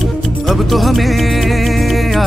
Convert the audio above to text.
अब तो हमें।